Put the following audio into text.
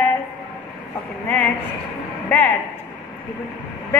Okay, next, bat.